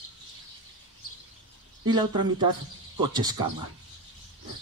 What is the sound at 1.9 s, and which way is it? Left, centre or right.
Speech, centre.